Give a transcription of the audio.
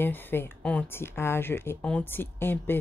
Bienfaits anti-âge et anti-imperfection.